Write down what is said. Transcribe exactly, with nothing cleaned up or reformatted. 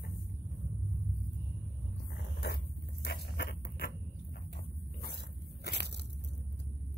(no speech)